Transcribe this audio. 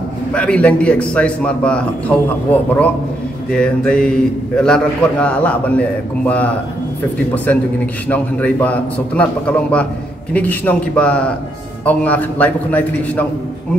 Very lengthy exercise mar ba hap thau hap wo baro te hendrei land record nga ala ban le kumba 50% jong kini kishnong hendrei ba sotanat pa kalong ba kini kishnong ki ba ong nga lai bu khnai tli kishnong.